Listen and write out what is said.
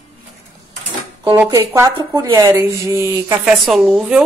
Coloquei 4 colheres de café solúvel.